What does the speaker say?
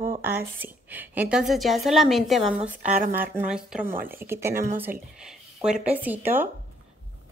Así. Entonces ya solamente vamos a armar nuestro molde. Aquí tenemos el cuerpecito.